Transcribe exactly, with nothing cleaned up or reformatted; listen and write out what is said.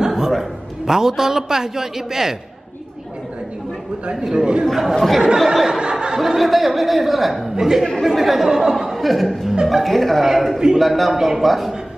Alright. Baru tahun lepas join E P F. Tanya apa tanya. Okey, boleh boleh. Boleh boleh tanya, boleh tanya soalan. Okey, boleh boleh tanya. Okey, uh, bulan enam tahun lepas.